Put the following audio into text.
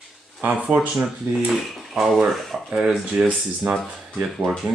Unfortunately, our RSGS is not yet working.